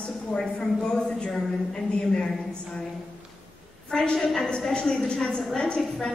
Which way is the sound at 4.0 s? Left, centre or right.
Left.